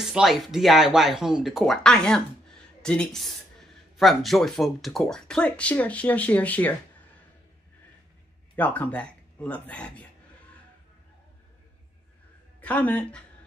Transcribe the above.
Life DIY Home Decor. I am Denise from Joyful Decor. Click, share, share, share, share. Y'all come back. Love to have you. Comment.